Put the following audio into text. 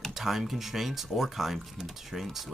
Time constraints or time constraints.